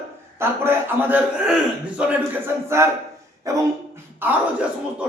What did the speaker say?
তারপরে আমাদের ভীষণ এডুকেশন স্যার এবং আরও যে সমস্ত।